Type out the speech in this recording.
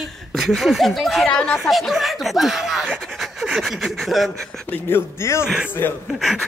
Vocês vêm tirar a nossa Eduardo, para! Aqui gritando. Falei, meu Deus do céu.